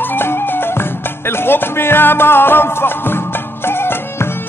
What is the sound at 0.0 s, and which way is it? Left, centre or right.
Music, left.